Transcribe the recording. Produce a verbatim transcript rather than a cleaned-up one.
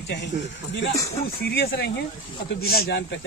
चाहे बिना वो सीरियस रही है और तो बिना जान पहचान।